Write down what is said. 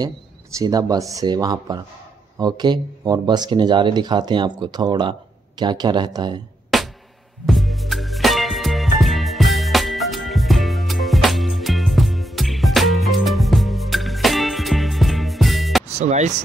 सीधा बस से वहाँ पर। ओके, और बस के नज़ारे दिखाते हैं आपको थोड़ा क्या क्या रहता है। So guys,